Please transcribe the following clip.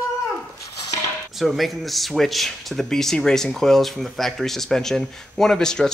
So making the switch to the BC Racing coils from the factory suspension, one of his struts